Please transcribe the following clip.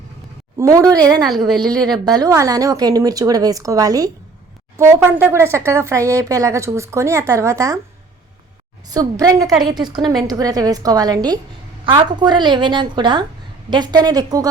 3 లేదా 4 వెల్లుల్లి రెబ్బలు, అలానే ఒక ఎండుమిర్చి కూడా వేసుకోవాలి. పోపు అంతా కూడా చక్కగా ఫ్రై అయిపోయేలాగా చూసుకొని ఆ తర్వాత శుభ్రంగా కడిగి తీసుకున్న మెంతికూర అయితే వేసుకోవాలండి. ఆకుకూరలు ఏవైనా కూడా డెస్ట్ అనేది ఎక్కువగా